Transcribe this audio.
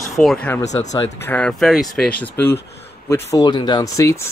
Four cameras outside the car, very spacious boot with folding down seats.